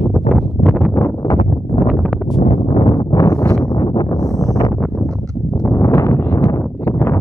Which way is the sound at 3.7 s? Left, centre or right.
Left.